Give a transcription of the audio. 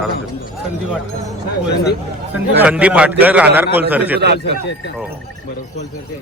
संदीप आटकर, राहणार कोलसरचे. हो. बरोबर, कोलसरचे.